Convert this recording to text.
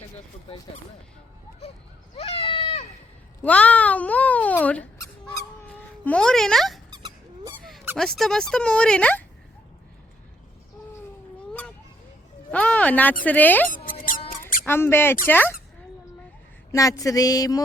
Wow, मोर मोर आहे ना, मस्त मस्त मोर आहे ना. हो, नाच रे आंब्याच्या, नाच रे.